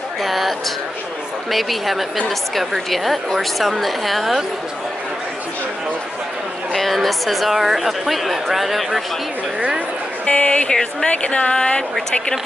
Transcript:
That maybe haven't been discovered yet, or some that have. And this is our appointment right over here. Hey, here's Meg and I. We're taking a